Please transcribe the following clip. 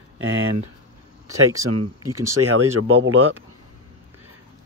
And take some, you can see how these are bubbled up.